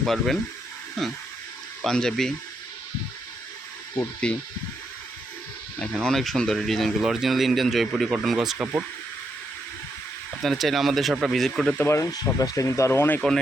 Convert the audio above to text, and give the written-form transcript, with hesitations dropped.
পারবেন। পাঞ্জাবি, কুর্তি, এখানে অনেক সুন্দর এই ডিজাইনগুলো, original Indian Jaipuri cotton গজ কাপড়। আপনারা চাইলে আমাদের শপটা ভিজিট করতে পারেন। শপে আসলে কিন্তু আরও অনেক অনেক।